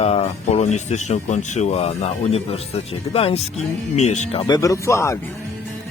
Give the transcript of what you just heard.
Polonistyczne ukończyła na Uniwersytecie Gdańskim, mieszka we Wrocławiu.